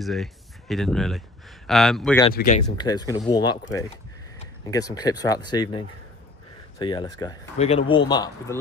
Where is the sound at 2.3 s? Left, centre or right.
Left.